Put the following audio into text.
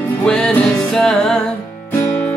When it's time.